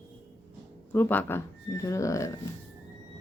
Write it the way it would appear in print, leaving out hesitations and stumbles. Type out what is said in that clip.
পুরো পাকা, ফেলে দেওয়া যাবে না।